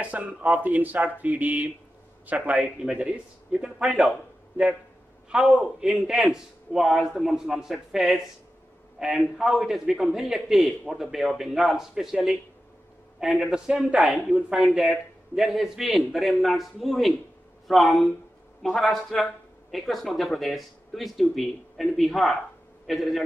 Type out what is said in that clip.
Of the INSAT 3D satellite imageries, you can find out that how intense was the monsoon onset phase and how it has become very active over the Bay of Bengal especially. And at the same time, you will find that there has been the remnants moving from Maharashtra across Madhya Pradesh to East UP and Bihar as a result.